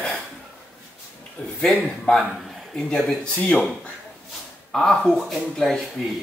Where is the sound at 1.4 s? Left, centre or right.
Left.